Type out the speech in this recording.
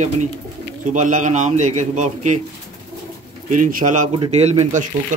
अपनी सुबह अल्लाह का नाम लेके सुबह उठ के फिर इंशाल्लाह आपको डिटेल में इनका शौक।